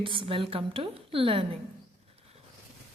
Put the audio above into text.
Welcome to learning.